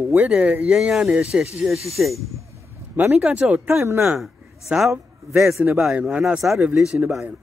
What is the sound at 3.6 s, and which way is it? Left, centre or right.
Speech, right.